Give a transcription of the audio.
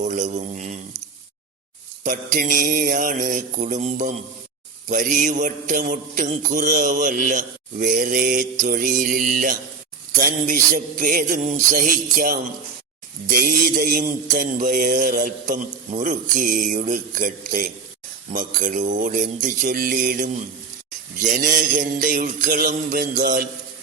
പട്ടിണിയാണ് കുടുംബം, പരിവട്ടമൊട്ടും കുറവല്ല, വേറെ തൊഴിലില്ല. തൻ വിശപ്പേതും സഹിക്കാം, ദൈതയും തൻ വയറൽപ്പം മുറുക്കിയൊടുക്കട്ടെ. മക്കളോടെന്ത് ചൊല്ലിടും ജനകന്റെ ഉൾക്കളം വെന്താൽ.